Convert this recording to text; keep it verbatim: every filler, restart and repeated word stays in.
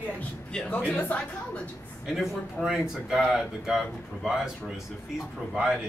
Yeah. Go to the psychologist. And if we're praying to God, the God who provides for us, if He's provided.